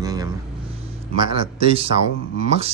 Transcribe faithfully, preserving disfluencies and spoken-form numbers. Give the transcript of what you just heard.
Anh em nhé. Mã là T sáu Max.